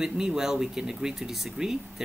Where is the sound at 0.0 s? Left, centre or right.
Centre.